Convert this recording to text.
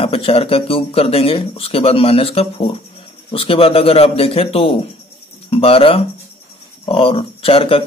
यहाँ पे 4 का क्यूब कर देंगे, उसके बाद माइनस का 4। उसके बाद अगर आप देखें तो 12 और 4 का।